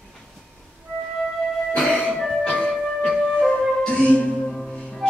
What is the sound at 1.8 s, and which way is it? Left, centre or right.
Music, centre.